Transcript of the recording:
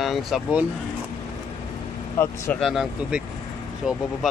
Sabon at saka ng tubig. So bababa.